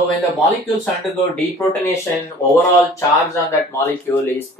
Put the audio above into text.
When the molecules undergo deprotonation, overall charge on that molecule is